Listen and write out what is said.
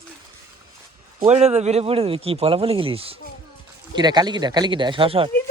পড়ে যাবি রে, পড়ে যাবি। কি পলাপলি খেলিস? কিরা কালি, কিরা কালি, কিরা সর সর।